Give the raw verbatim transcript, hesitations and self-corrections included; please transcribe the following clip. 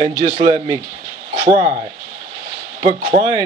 And just let me cry. But crying.